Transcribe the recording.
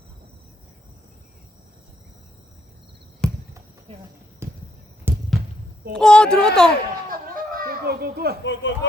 와, 들어갔다. 골, 골, 골, 골. 골, 골, 골.